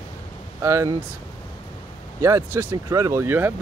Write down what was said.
And yeah, it's just incredible. You have